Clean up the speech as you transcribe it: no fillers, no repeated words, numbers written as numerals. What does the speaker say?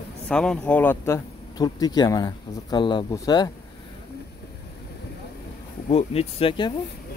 Salon holatda turibdi ekan mana, qiziqqanlar bo'lsa. Bu nechisi aka bu?